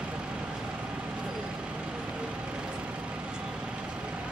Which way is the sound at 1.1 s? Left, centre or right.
Right.